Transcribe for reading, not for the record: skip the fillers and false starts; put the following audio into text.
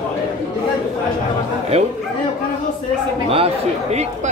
É o Márcio e.